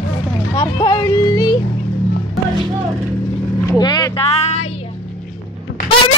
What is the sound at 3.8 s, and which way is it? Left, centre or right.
Speech, centre.